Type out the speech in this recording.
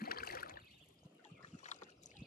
(no speech)